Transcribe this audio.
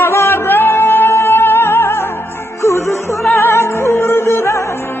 Kuzusuna kurduna.